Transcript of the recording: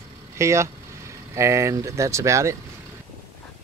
here, and that's about it.